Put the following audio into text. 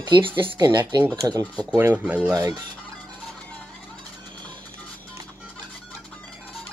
It keeps disconnecting because I'm recording with my legs.